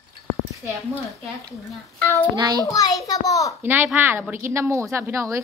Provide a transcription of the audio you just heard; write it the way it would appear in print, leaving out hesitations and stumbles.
แสบมือแกะกุ้งเนี่ย เอา อีนาย หอยสะบอก อีนายผ้าแล้วบ่ได้กินน้ำหมูซ้ำพี่น้องเอ้ย